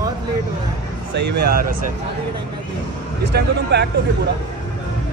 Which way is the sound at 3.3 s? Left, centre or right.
Right.